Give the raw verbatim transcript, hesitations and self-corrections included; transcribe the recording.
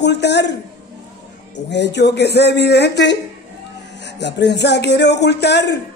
Ocultar un hecho que es evidente. La prensa quiere ocultar.